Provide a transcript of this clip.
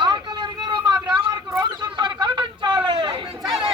ఆకలి మా గ్రామానికి రోడ్డు సదుపాయం కల్పించాలి.